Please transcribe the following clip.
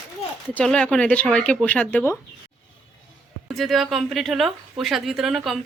তো চলো এখন এদের সবাইকে প্রসাদ দেবো। পুজো দেওয়া কমপ্লিট হলো, প্রসাদ বিতরণও।